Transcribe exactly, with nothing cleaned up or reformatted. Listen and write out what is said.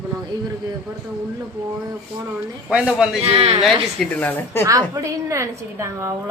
பண்ணுவாங்க. இவருக்கு பொறுத்த உள்ள போ போன உடனே குழந்தை வந்துச்சு, நைன்டிஸ் கிட்ட நான் அப்படின்னு நினச்சிக்கிட்டாங்க. அவ்வளோ.